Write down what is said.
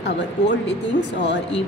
Our old things or